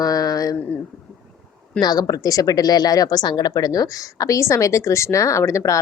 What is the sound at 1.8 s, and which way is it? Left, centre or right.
A woman's voice, left.